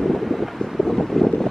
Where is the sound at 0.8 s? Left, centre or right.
Centre.